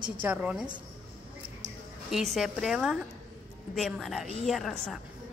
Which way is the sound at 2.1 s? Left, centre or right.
Centre.